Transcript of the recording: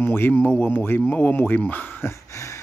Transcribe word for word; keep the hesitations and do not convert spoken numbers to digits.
مهمة ومهمة ومهمة.